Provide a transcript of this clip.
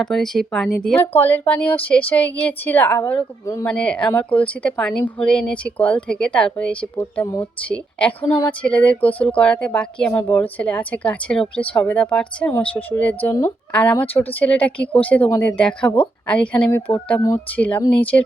তারপরে সেই পানি দিয়ে আমার কলের পানিও শেষ হয়ে গিয়েছিল, আবারও মানে আমার কলসিতে পানি ভরে এনেছি কল থেকে, তারপরে এসে পোটটা মুছছি। এখনও আমার ছেলেদের গোসল করাতে বাকি। আমার বড় ছেলে আছে গাছের ওপরে সবেদা পাড়ছে আমার শ্বশুরের জন্য, আর আমার ছোট ছেলেটা কি করছে তোমাদের দেখাবো। আর এখানে আমি পোটটা মুছছিলাম, নিচের।